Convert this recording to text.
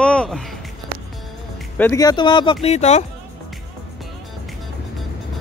Pwede kaya tumapak dito?